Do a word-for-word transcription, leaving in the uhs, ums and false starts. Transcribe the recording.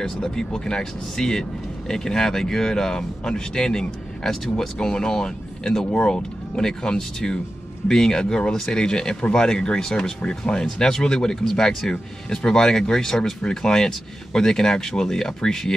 So that people can actually see it and can have a good um, understanding as to what's going on in the world when it comes to being a good real estate agent and providing a great service for your clients. And that's really what it comes back to, is providing a great service for your clients where they can actually appreciate.